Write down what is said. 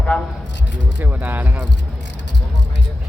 อยู่เทวดานะครับ